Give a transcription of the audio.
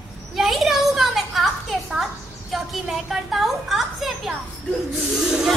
यही रहूंगा मैं आपके साथ, क्योंकि मैं करता हूँ आपसे प्यार।